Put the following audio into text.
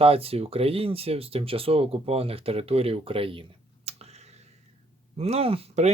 Українців з тимчасово окупованих територій України. Ну, в